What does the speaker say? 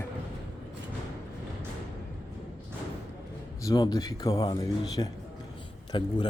Zmodyfikowany, widzicie? Ta góra.